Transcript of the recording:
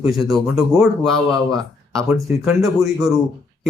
खुश होतो, म्हणतो गोड, वा वा वा, आपण श्रीखंडपुरी करू.